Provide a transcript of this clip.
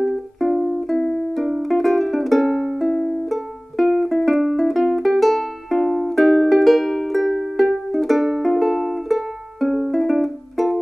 (no speech)